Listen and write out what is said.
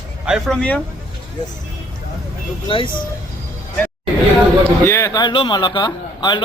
Are you from here? Yes. Look nice. Yes, I love Malacca. I love.